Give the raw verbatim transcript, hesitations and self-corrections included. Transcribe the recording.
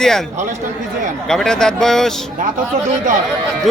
Holstein Friesian. গাভীটার দাঁত বয়স? দাঁত হচ্ছে দুই দাঁত।